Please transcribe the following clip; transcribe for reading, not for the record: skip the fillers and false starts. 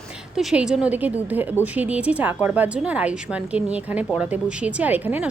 তো সেই জন্য ওদিকে দুধ বসিয়ে দিয়েছি চা করবার জন্য, আর আয়ুষ্মানকে নিয়ে এখানে পড়াতে বসিয়েছি। আর এখানে না